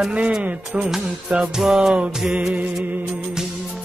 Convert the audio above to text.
जाने तुम कब आओगे।